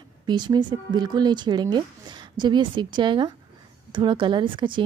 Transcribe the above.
बीच में इसे बिल्कुल नहीं छेड़ेंगे। जब ये सिक जाएगा, थोड़ा कलर इसका चेंज।